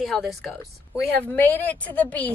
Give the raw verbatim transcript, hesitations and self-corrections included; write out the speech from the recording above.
See how this goes. We have made it to the beach.